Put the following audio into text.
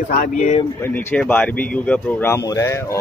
साथ ये नीचे बारबेक्यू का प्रोग्राम हो रहा है।